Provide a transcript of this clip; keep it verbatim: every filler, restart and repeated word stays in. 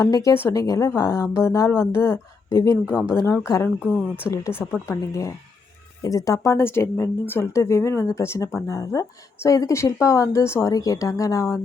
அன்றைக்கே சொன்னீங்கல்ல, ஐம்பது நாள் வந்து விவினுக்கும் ஐம்பது நாள் கரணுக்கும் சொல்லிட்டு சப்போர்ட் பண்ணீங்க, இது தப்பான ஸ்டேட்மெண்ட்னு சொல்லிட்டு விவின் வந்து பிரச்சனை பண்ணார். ஸோ இதுக்கு ஷில்பா வந்து சாரி கேட்டாங்க. நான் வந்து.